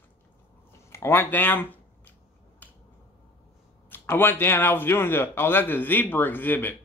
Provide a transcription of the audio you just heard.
I went down, I was at the zebra exhibit.